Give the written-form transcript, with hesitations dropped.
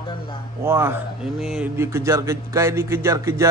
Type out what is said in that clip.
Wah, ini dikejar kayak dikejar-kejar.